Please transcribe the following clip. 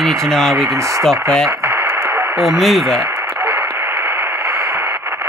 Need to know how we can stop it or move it.